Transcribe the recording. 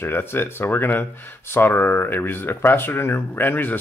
That's it. So we're going to solder a capacitor and resistor.